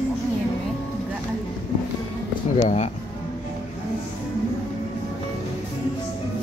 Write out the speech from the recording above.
Kok ngene? Enggak. Enggak.